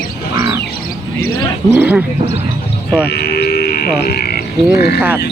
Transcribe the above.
โอ้ โอ้ ดีครับ